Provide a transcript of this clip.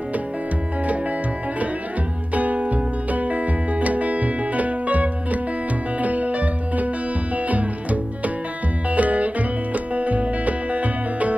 (no speech)